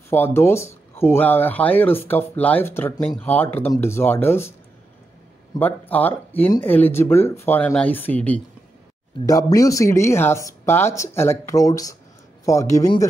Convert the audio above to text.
For those who have a high risk of life-threatening heart rhythm disorders but are ineligible for an ICD. WCD has patch electrodes for giving the